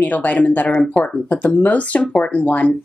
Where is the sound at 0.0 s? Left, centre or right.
Left.